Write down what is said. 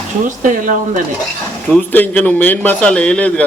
చూస్తే ఎలా ఉందని. చూస్తే ఇంకా నువ్వు మెయిన్ మసాలా వేయలేదు కదా.